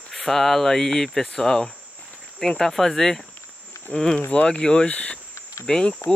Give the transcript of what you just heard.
Fala aí, pessoal. Tentar fazer um vlog hoje bem curto.